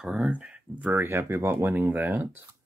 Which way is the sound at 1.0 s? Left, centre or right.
Right.